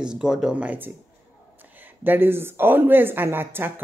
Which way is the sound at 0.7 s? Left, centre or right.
Right.